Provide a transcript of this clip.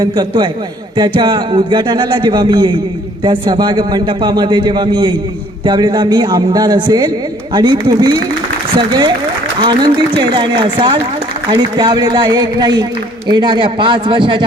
करतोय, त्याच्या उद्घाटनाला जेव्हा मी येईल, त्या सभा मंडपामध्ये जेव्हा मी येईल, त्यावेळेला मी आमदार असेल आणि तुम्ही सगळे आनंदी चेहऱ्याने असाल. आणि त्यावेळेला एक नाही, येणाऱ्या 5 वर्षाच्या.